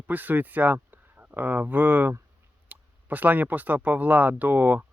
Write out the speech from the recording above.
Описується в посланні апостола Павла до